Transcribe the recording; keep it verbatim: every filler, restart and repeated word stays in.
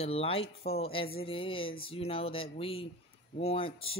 Delightful as it is, you know, that we want to.